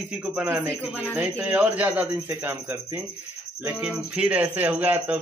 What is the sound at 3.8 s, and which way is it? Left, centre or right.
Speech, centre.